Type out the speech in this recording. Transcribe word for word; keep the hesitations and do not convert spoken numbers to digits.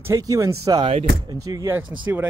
Take you inside and you guys can see what I